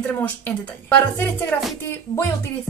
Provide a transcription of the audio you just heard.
Entremos en detalle. Para hacer este graffiti voy a utilizar